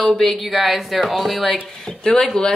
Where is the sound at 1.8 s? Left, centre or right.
Centre.